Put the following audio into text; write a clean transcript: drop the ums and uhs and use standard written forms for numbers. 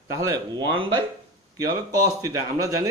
তাহলে one by কি হবে? Cos theta. আমরা জানি।